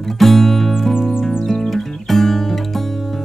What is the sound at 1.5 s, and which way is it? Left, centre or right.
Music, centre.